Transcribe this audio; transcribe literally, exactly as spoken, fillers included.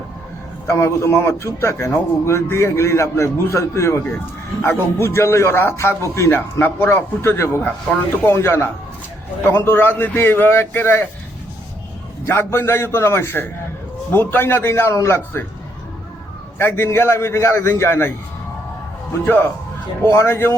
তা আমার তো মামা চুপ থাকেন, ওগুলো দিয়ে গেলেন আপনার বুঝাইতে আমাকে। আর বুঝ জানলে ওরা থাকবো কি না, না পরে ফুটে যাবো গা, তখন তো কম জানা। তখন তো রাজনীতি এইভাবে একেবারে জাগ বাইন্দা যেত না মানুষে, বহুত তাই না তাই না আনন্দ লাগছে। একদিন গেলাম মিটিং, আরেকদিন যায় নাই, বুঝছো? ওখানে যেমন।